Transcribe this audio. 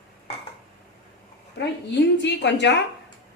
அப்புறம் இஞ்சி கொஞ்சம்.